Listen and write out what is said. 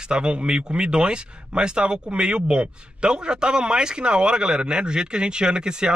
Estavam meio comidões, mas estavam com meio bom. Então já tava mais que na hora, galera, né? Do jeito que a gente anda com esse